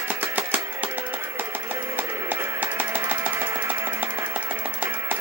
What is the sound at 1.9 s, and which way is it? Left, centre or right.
Music, right.